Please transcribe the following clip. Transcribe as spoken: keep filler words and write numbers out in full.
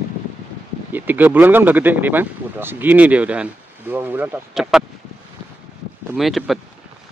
Ya, tiga bulan kan udah gede dia, Bang. Udah. Segini dia udahan. Dua bulan tak cepat. Temunya cepat.